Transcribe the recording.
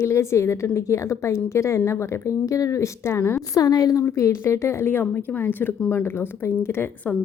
ചെയ്തിട്ടുണ്ടെങ്കിൽ അത് ഭയങ്കര എന്നാ പറയുക, ഭയങ്കര ഒരു ഇഷ്ടമാണ്. സാധനമായാലും നമ്മൾ വീട്ടിലായിട്ട് അല്ലെങ്കിൽ അമ്മയ്ക്ക് വാങ്ങിച്ചു കൊടുക്കുമ്പോൾ ഉണ്ടല്ലോ, അത് ഭയങ്കര സന്തോഷം.